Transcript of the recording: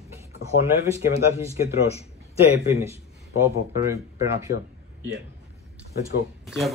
Χωνεύεις και μετά αρχίζεις και τρως. Και πίνεις. Πω πω, πρέπει να πιω. Yeah. Let's go. Και.